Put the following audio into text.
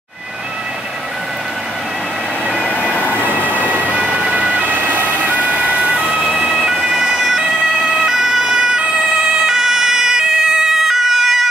(no speech)